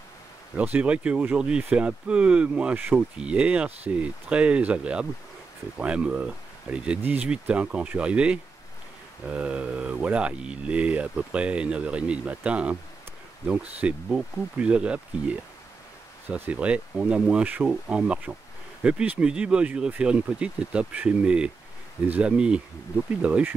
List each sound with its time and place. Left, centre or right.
0.6 s speech: centre